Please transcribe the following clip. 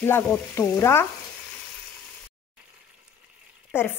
la cottura. Perfetto.